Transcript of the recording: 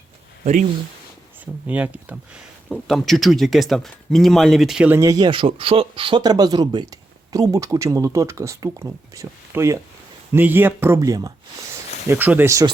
Рівно. Все, ніяких там. Ну, там чуть-чуть якесь там мінімальне відхилення є. Що треба зробити? Трубочку чи молоточка стукнув, все. То не є проблема. Якщо десь щось.